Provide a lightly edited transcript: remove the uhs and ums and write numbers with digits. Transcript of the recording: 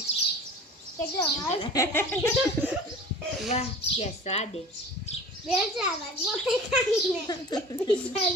કેટલો મસ્ત લાગે. વાહ, ક્યા સ્વાદ હે. બેસા પોતે ખાઈને.